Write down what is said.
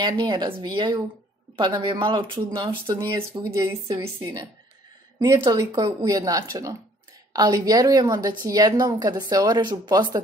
Razvijaju, pa nam je malo čudno što nije svugdje iste visine. Nije toliko ujednačeno. Ali vjerujemo da će jednom kada se orežu postati.